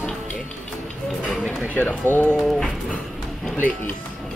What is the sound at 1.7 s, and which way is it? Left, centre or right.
Speech, left.